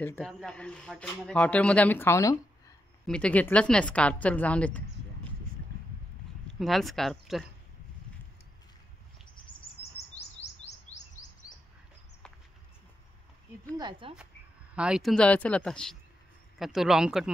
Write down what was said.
तर हॉटेलमध्ये आम्ही खाऊ ना. मी तर घेतलाच नाही स्कार्फ. चल जाऊन देत, घाल स्कार्फ चल. इथून जायचं? हा, इथून जायचं. चल आता का तो लॉंग कट.